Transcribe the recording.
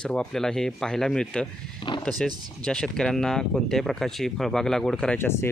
सर्व आपल्याला हे पाहायला मिळतं. तसेच ज्या शेतकऱ्यांना कोणत्याही प्रकारची फळबाग लागवड करायची असेल.